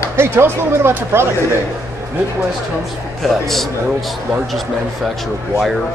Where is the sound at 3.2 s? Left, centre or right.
Centre.